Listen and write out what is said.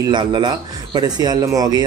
අල්ලලා වැඩ සියල්ලම වගේ.